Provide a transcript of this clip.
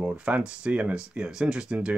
World of Fantasy, and it's, you know, it's interesting doing